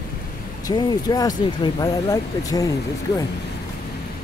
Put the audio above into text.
Changed drastically, but I like the change. It's good.